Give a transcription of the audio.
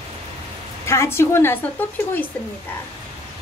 다 지고 나서 또 피고 있습니다.